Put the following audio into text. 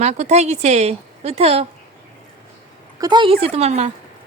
মা কোথায় গেছে? উঠো, কোথায় গেছে তোমার মা?